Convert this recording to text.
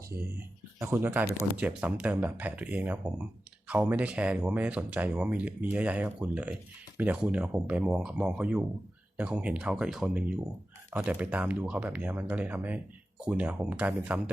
เค แล้วคุณก็กลายเป็นคนเจ็บซ้ำเติมแบบแผลตัวเองนะผมเขาไม่ได้แคร์หรือว่าไม่ได้สนใจหรือว่ามีเยื่อใยให้กับคุณเลย มีแต่คุณเนี่ยผมไปมองมองเขาอยู่ ยังคงเห็นเขากับอีกคนหนึ่งอยู่ เอาแต่ไปตามดูเขาแบบนี้มันก็เลยทำให้คุณเนี่ยผมกลายเป็นซ้ำเติม